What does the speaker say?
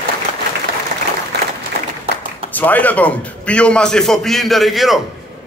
Zweiter Punkt, Biomassephobie in der Regierung.